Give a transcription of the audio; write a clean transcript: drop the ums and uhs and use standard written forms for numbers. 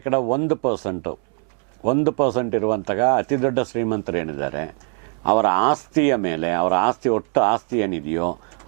1% ಇರುವಂತಹ ಅತಿ ದೊಡ್ಡ ಶ್ರೀಮಂತರೇನಿದ್ದಾರೆ, ಅವರ ಆಸ್ತಿಯ ಮೇಲೆ, ಅವರ ಆಸ್ತಿ ಒಟ್ಟು ಆಸ್ತಿ ಏನಿದೆಯೋ.